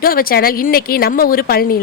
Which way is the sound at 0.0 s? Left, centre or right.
Left.